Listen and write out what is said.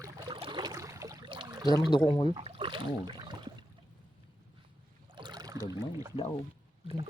Dala mo duko ungol. Oo. Gagmay, isda, oh.